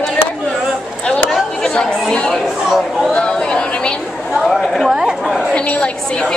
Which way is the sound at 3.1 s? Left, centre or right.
Left.